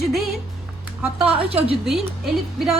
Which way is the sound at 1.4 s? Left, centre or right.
Right.